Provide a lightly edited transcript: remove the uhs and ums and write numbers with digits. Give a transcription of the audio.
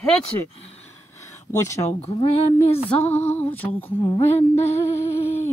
Picture with your Grammys on, with your Grammy.